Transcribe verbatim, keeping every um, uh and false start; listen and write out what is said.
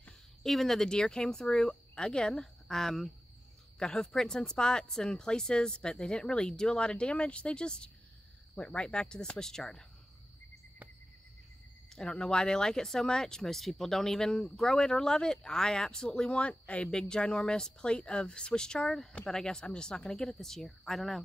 Even though the deer came through again, um, got hoof prints and spots and places, but they didn't really do a lot of damage. They just went right back to the Swiss chard. I don't know why they like it so much. Most people don't even grow it or love it. I absolutely want a big ginormous plate of Swiss chard, but I guess I'm just not gonna get it this year. I don't know.